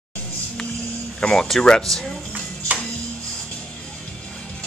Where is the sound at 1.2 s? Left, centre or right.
Centre.